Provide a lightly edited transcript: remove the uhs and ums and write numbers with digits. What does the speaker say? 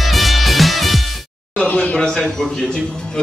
Будет бросать букетик.